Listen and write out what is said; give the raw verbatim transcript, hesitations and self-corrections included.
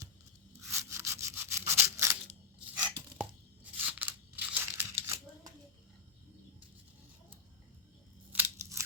(no speech)